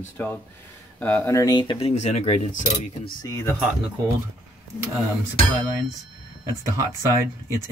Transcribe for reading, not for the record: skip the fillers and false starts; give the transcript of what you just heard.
Installed. Underneath, everything's integrated, so you can see the hot and the cold supply lines. That's the hot side. It's